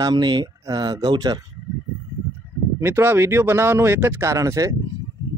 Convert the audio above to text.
નામની ગૌચર. મિત્રો, આ વિડીયો બનાવવાનું એક જ કારણ છે.